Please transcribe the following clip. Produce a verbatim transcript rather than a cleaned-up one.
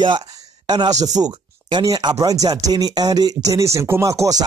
Ɛna Hearts of Oak ɛne aberante ateni ɛde Dennis Nkrumah Kosa.